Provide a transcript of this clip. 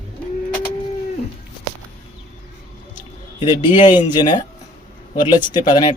இது DI engine, 1,18,000.